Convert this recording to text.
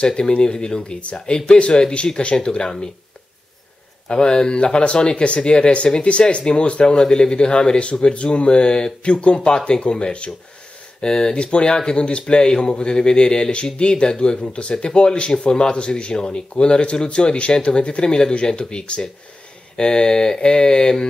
Mm di lunghezza e il peso è di circa 100 grammi. La Panasonic SDR S26 si dimostra una delle videocamere super zoom più compatte in commercio. Dispone anche di un display, come potete vedere, LCD da 2.7 pollici in formato 16 noni con una risoluzione di 123.200 pixel. È